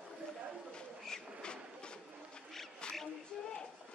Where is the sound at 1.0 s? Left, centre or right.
Centre.